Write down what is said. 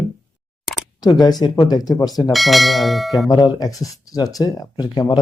তো গাইস, এরপর দেখতে পাচ্ছেন আপনার ক্যামেরার অ্যাক্সেস যাচ্ছে, আপনার ক্যামেরা।